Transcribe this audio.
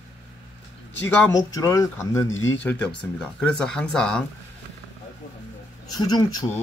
찌가 목줄을 감는 일이 절대 없습니다. 그래서 항상 수중추,